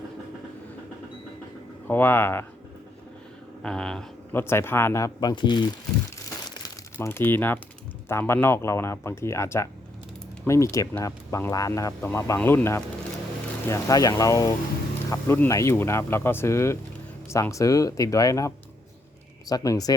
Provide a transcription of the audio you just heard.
เพราะว่า รถสายพานนะครับ บางทีนะครับ ตามบ้านนอกเรานะครับ บางทีอาจจะ ไม่มีเก็บนะครับ บางร้านนะครับบางรุ่นนะครับ อย่างถ้าอย่างเราขับรุ่นไหนอยู่นะครับ เราก็ สั่งซื้อติดไว้นะครับ สักหนึ่งเส้น